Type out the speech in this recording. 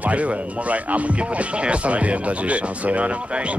Odkryłem. Postanowiłem dać jej szansę.